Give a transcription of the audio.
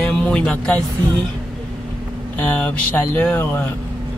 Moi makasi, chaleur.